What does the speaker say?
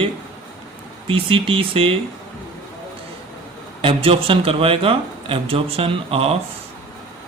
PCT से absorption करवाएगा, absorption of.